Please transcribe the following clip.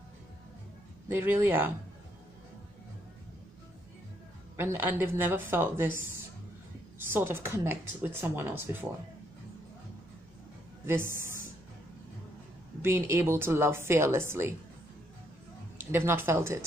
They really are. And they've never felt this sort of connect with someone else before. This being able to love fearlessly. They've not felt it.